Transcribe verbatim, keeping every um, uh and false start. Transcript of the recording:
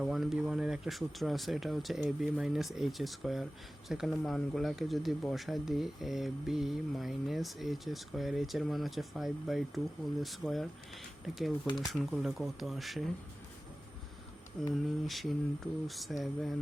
One B ওয়ানের একটা সূত্র আছে, এটা হচ্ছে A B minus H square. সেখানে মানগুলাকে যদি বসায় দিই, A B minus H square, H এর মান হচ্ছে five by two whole square. এটা ক্যালকুলেশন করলে কত আসে? উনিশ ইন্টু সেভেন।